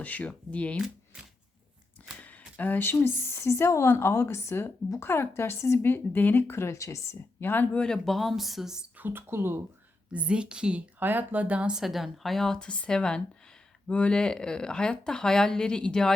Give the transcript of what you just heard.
Diyeyim. Şimdi size olan algısı, bu karakter sizi bir değnek kraliçesi. Yani böyle bağımsız, tutkulu, zeki, hayatla dans eden, hayatı seven, böyle hayatta hayalleri, ideal.